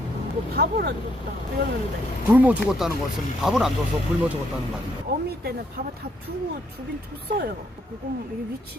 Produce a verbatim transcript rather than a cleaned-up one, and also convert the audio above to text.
뭐 밥을 안 줬다 이러는데. 굶어 죽었다는 것은 밥을 안 줘서 굶어 죽었다는 거 아닌가요? 어미 때는 밥을 다 주고 주긴 줬어요. 그건 이 위치.